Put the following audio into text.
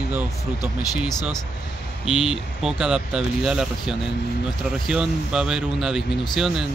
Frutos mellizos y poca adaptabilidad a la región. En nuestra región va a haber una disminución en